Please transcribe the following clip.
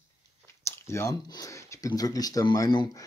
Ja, ich bin wirklich der Meinung,